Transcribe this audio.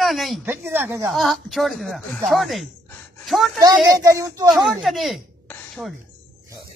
نہیں۔ پھر کتنا کہتا؟ چھوڑ ݙے، چھوڑ ݙے۔ چھوڑ ݙے۔ چھوڑ ݙے۔ چھوڑ ݙے۔